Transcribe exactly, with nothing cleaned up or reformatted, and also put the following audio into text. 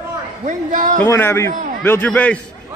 Wing down. Come on, Abby. Build your base.